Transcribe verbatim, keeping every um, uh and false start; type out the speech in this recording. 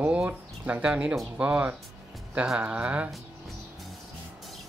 หลังจากนี้เดี๋ยวผมก็ จะหา